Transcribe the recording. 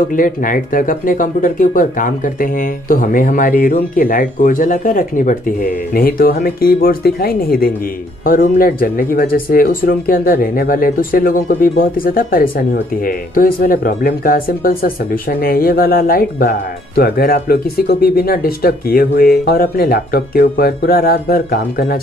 Late night तक अपने computer के ऊपर काम करते हैं तो हमें हमारी रूम की लाइट को जलाकर रखनी पड़ती है, नहीं तो हमें कीबोर्ड दिखाई नहीं देंगी। और रूम लाइट जलने की वजह से उस रूम के अंदर रहने वाले दूसरे लोगों को भी बहुत ही ज्यादा परेशानी होती है। तो इस वाले प्रॉब्लम का सिंपल सा सोल्यूशन है ये वाला लाइट बार। तो अगर आप लोग किसी को भी बिना डिस्टर्ब किए हुए और अपने लैपटॉप के ऊपर पूरा रात भर काम करना